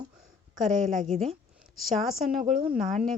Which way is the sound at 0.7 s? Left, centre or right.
Right.